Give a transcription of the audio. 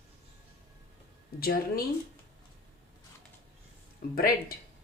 Journey, bread.